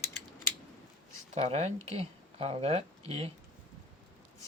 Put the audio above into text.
Старенькі, але і.